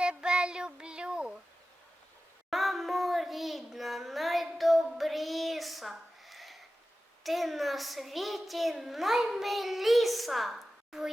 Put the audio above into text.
Тебе люблю. Мамо рідна, найдобріша, ти на світі наймиліша.